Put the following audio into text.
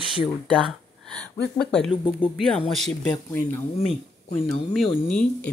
Ṣe ò dáa wípé pẹ̀lú gbogbo bí àwọn ṣe bẹ Queen Naomi, Queen Naomi ò ní.